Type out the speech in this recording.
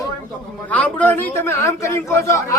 સાંભળો નહીં, તમે આમ કરીને કહો છો.